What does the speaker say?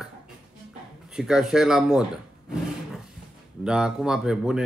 Și că așa e la modă. Dar acum, pe bune,